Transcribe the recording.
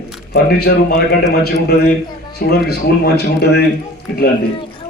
Furniture మనకంటే మంచిగా ఉంటుంది, చూడడానికి స్కూల్ మంచిగా ఉంటుంది, ఇట్లాంటి.